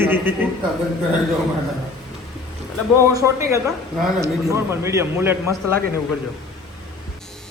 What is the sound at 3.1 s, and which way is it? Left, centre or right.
A man's voice, centre.